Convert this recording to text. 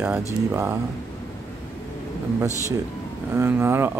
ရာကြီးပါ။နံပါတ်8ငါတော့။